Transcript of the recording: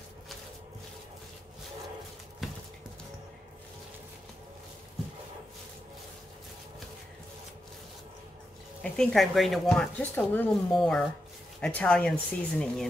I think I'm going to want just a little more Italian seasoning in.